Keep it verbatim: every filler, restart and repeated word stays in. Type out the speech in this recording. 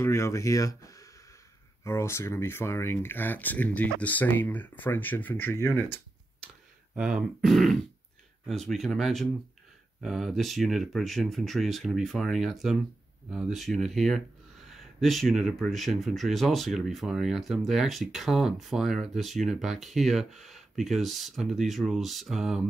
Over here are also going to be firing at indeed the same French infantry unit. Um, as we can imagine, uh, this unit of British infantry is going to be firing at them. Uh, this unit here. This unit of British infantry is also going to be firing at them. They actually can't fire at this unit back here because under these rules, um,